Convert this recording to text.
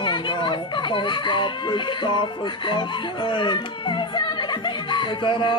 Oh no. Oh God, please stop for God's sake. Is that